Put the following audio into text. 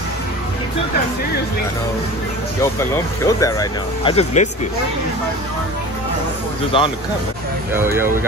You took that seriously. I know. Yo, Pelon killed that right now. I just missed it. Just on the cut, man. Yo, we got.